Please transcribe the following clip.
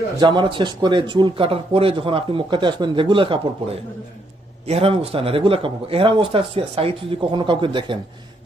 জামারাত শেষ করে চুল কাটার পরে যখন আপনি মক্কাতে আসবেন রেগুলার কাপড় পরে, এহরাম অবস্থায় না, রেগুলার কাপড় পরে, এহরাম অবস্থায় সাইদ যদি কখনো কাউকে দেখেন,